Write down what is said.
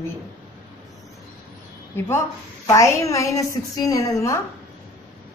இப்போ 5 மைனஸ் 16 என்னதுமா?